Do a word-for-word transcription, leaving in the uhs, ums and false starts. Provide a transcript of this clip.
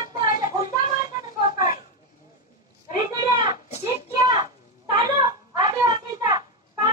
पोराच्या गुंडा मारतात सरकारी. रिजड्या, इतक्या चालू आदिवासींचा.